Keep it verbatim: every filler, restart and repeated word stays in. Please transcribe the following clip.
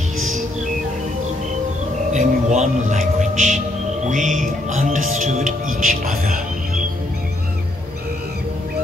In one language, we understood each other.